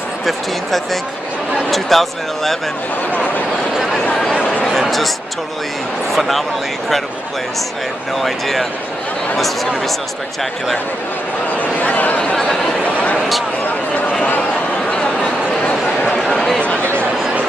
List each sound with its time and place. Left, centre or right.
0.2 s speech: centre
3.1 s speech: left
3.7 s a sound: centre
6.1 s speech: centre
8.2 s speech: centre
11.5 s speech: left
12.4 s speech: centre
12.8 s speech: left
14.9 s a sound: left
16.2 s speech: centre